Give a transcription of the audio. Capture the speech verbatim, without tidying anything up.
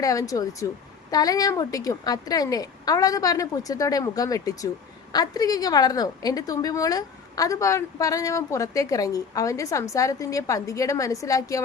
അവൻ ചോദിച്ചു. തല ഞാൻ പൊട്ടിക്കും, അത്ര തന്നെ. അവളത് പറഞ്ഞ് പുച്ഛത്തോടെ മുഖം വെട്ടിച്ചു. അത്രയ്ക്കൊക്കെ വളർന്നോ എന്റെ തുമ്പിമോള്? അത് പറഞ്ഞവൻ പുറത്തേക്കിറങ്ങി. അവന്റെ സംസാരത്തിന്റെ പന്തികേട് മനസ്സിലാക്കിയ.